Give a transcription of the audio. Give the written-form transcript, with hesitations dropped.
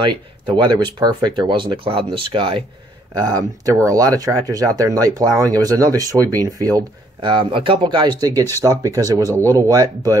The weather was perfect. There wasn't a cloud in the sky. There were a lot of tractors out there night plowing. It was another soybean field. A couple guys did get stuck because it was a little wet, but